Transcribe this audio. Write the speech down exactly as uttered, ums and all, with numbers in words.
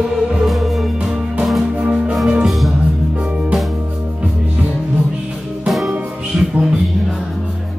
Żal, codzienność przypomina.